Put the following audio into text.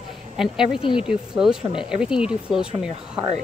And everything you do flows from it. Everything you do flows from your heart.